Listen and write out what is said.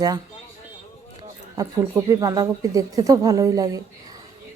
আর ফুলকপি বাঁধাকপি দেখতে তো ভালোই লাগে।